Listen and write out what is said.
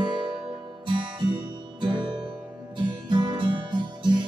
(no speech)